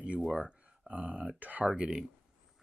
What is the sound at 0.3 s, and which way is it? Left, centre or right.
Speech, right.